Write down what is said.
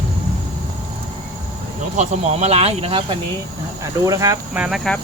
เดี๋ยวถอดสมองมาล้างอีกนะครับคันนี้นะครับดูนะครับมานะครับ